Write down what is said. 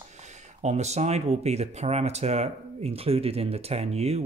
On the side will be the parameter included in the 10U.